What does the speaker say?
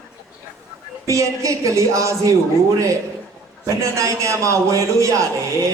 PNK ကလေးအားဆေးကိုတဲ့ဘယ်နှစ်နိုင်ငံမှာဝယ်လို့ရလဲ။